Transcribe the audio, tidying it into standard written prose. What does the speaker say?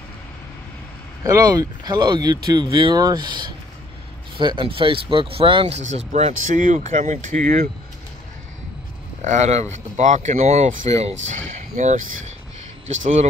Hello, hello, YouTube viewers and Facebook friends. This is Brent Ciyou coming to you out of the Bakken oil fields, north, just a little